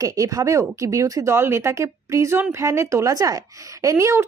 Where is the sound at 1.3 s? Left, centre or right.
Right.